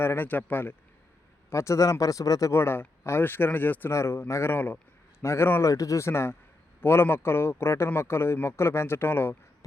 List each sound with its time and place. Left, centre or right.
0.0 s speech: left
1.5 s speech: left
2.5 s speech: left
5.6 s speech: left